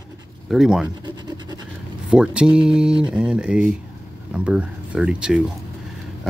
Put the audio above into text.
31, 14, and a number 32.